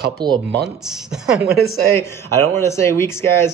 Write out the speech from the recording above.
Couple of months, I want to say. I don't want to say weeks, guys.